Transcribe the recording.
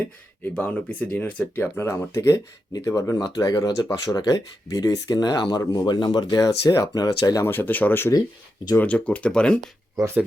এই 52 পিসের ডিনার সেটটি আপনারা আমার থেকে নিতে পারবেন মাত্র 11,500 টাকায়। ভিডিও স্ক্রিনে আমার মোবাইল নাম্বার দেওয়া আছে, আপনারা চাইলে আমার সাথে সরাসরি যোগাযোগ করতে পারেন। হোয়াটসঅ্যাপ।